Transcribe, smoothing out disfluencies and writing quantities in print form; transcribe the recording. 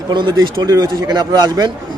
শিল্পানন্দের যে স্টলটি রয়েছে সেখানে আপনারা আসবেন।